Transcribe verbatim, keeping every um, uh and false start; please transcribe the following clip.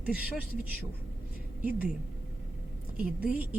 Ти щось відчув. Іди. Іди.